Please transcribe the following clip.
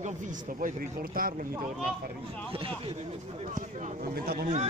Che ho visto, poi riportarlo mi torna a far ridere. Non ho inventato nulla.